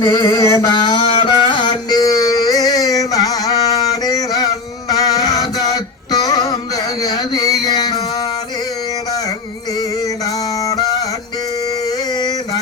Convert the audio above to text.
நானே நானே நன்னா. தத்தோம் தகதிக. நானே நன்னே நானே.